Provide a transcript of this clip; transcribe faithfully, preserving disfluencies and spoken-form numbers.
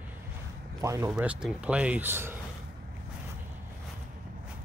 Final resting place.